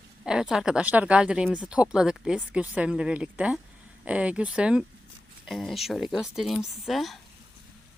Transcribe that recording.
Evet arkadaşlar, galdiriğimizi topladık biz Gülsevim'le birlikte. Gülsevim şöyle göstereyim size.